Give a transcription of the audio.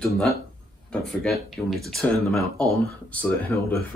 Done that, don't forget you'll need to turn the mount on so that in order for